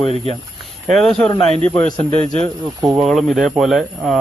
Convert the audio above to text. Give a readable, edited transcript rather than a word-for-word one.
പോയിരിക്കുകയാണ്. ഏകദേശം ഒരു 90% കൂവകളും ഇതേപോലെ